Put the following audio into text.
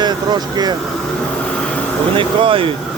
Трошки вникають.